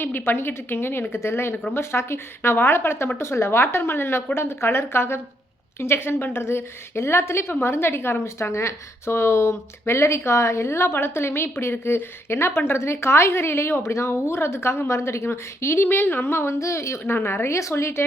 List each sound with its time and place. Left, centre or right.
0.0 s a woman's voice: left
17.0 s speech: left